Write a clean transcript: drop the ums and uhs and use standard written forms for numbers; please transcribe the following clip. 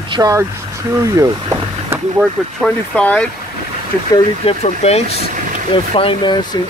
Charged to you. We work with 25 to 30 different banks in financing.